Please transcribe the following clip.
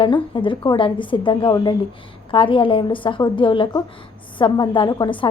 ఎదుర్కోవడానికి సిద్ధంగా ఉండండి. కార్యాలయంలో సహోద్యోగులకు సంబంధాలు కొనసాగి.